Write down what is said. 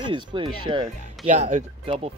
Please, please share. Yeah, Double.